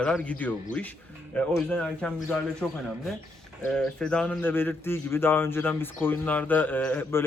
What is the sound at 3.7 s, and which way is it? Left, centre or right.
A man's voice, centre.